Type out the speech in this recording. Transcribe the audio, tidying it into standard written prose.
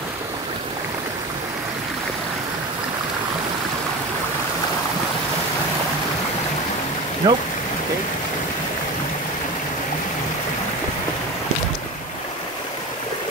Nope. Okay.